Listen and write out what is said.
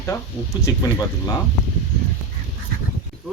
உப்பு செக் பண்ணி பார்த்துக்கலாம். இப்போ.